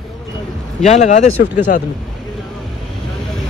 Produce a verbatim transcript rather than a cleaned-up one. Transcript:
यहाँ लगा दे स्विफ्ट के साथ में।